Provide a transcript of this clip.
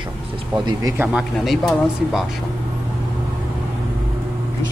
Vocês podem ver que a máquina nem balança embaixo, ó.